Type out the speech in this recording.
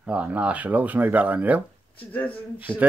Oh, no, she loves me better than you. She doesn't. She